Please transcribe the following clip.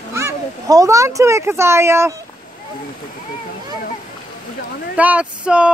Hold on to it, Keziah. That's so